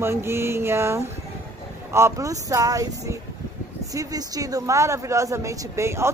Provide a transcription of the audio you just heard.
Manguinha, ó, plus size, se vestindo maravilhosamente bem. Ó o